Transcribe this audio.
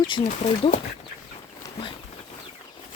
Чи не пройду? Ой.